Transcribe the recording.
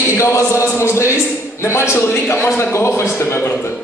Яка у вас зараз можливість? Нема чоловіка, можна кого хочете вибрати.